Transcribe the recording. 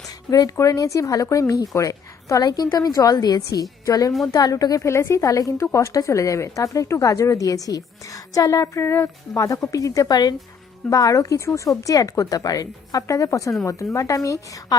Great করে নিয়েছি ভালো করে মিহি করে। তলায় কিন্তু আমি জল দিয়েছি, জলের মধ্যে আলুটাকে ফেলেছি, তাহলে কিন্তু কষটা চলে যাবে। তারপরে একটু গাজরও দিয়েছি। চাইলে আপনারা বাঁধাকপি দিতে পারেন বা আরও কিছু সবজি অ্যাড করতে পারেন আপনাদের পছন্দ মতন, বাট আমি